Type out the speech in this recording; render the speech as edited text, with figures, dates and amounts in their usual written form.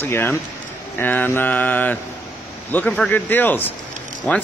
Again, and looking for good deals. Once